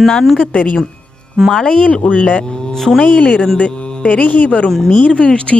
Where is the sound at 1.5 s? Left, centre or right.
Centre.